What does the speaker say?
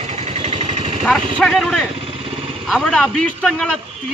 കർഷകരുടെ അവരുടെ അഭീഷ്ടങ്ങളെ.